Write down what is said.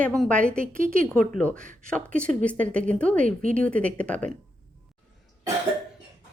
এবং বাড়িতে কি কি ঘটলো সব কিছুর বিস্তারিত কিন্তু এই ভিডিওতে দেখতে পাবেন।